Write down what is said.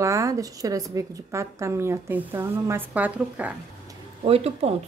Lá, deixa eu tirar esse bico de pato, tá me atentando, mais 4K. 8 pontos.